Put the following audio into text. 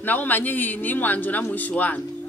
Na umanye hii ni mwanzo na mwisho wami.